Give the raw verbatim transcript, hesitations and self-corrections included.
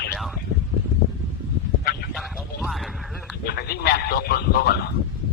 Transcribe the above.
แล้ว ตั้งเขาบ่มาคือไปที่แม่นตัวคนตัวบัด